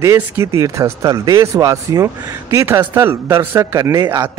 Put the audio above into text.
देश की तीर्थस्थल देशवासियों तीर्थस्थल दर्शक करने आते।